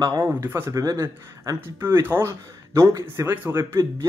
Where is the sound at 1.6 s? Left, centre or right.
Right.